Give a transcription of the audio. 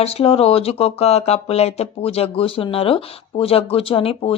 లో రోజుకొక కప్పులు అయితే పూజకు కూర్చున్నారు. పూజకు కూర్చొని పూజ.